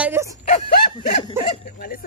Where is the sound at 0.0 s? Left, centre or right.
Centre.